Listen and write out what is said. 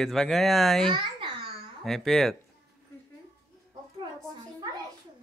Pedro vai ganhar, hein? Ah, não. Hein, Pedro? Uhum. Eu consigo.